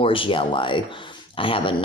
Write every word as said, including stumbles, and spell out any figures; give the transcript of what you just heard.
Yellow. I have